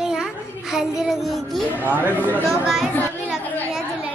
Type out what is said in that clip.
यहाँ हल्दी लगेगी। तो गाइस अभी लग रही है।